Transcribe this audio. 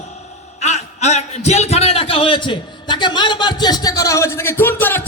জেলখানায় রাখা হয়েছে, তাকে মারবার চেষ্টা করা হয়েছে, তাকে খুন করার।